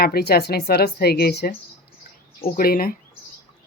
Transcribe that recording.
આપણી ચાસણી સરસ થઈ ગઈ છે ઉકળીને.